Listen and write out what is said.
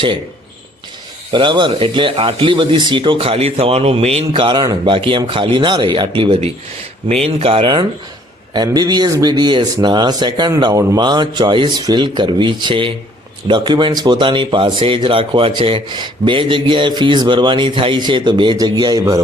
છે, બરાબર? એટલે આટલી બધી સીટો ખાલી થવાનું મેઇન કારણ, બાકી એમ ખાલી ના રહી આટલી બધી, મેઇન કારણ એમબીબીએસ બીડીએસના સેકન્ડ રાઉન્ડમાં ચોઇસ ફિલ કરવી છે. ડોક્યુમેન્ટ્સ પોતાની પાસે જ રાખવા છે. બે જગ્યાએ ફીસ ભરવાની થાય છે તો બે જગ્યાએ ભરવા.